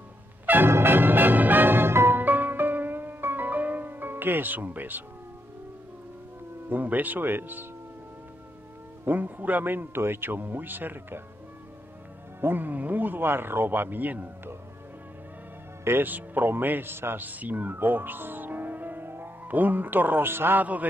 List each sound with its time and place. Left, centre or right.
0.7 s music: right
2.2 s music: right
6.7 s speech: right
9.0 s speech: right
12.4 s speech: right
16.0 s speech: right
17.2 s speech: right